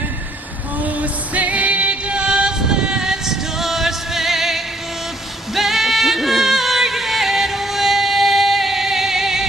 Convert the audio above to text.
Oh, say does that star-spangled banner yet wave?